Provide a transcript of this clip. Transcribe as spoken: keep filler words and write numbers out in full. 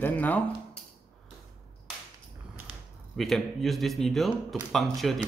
Then now, we can use this needle to puncture the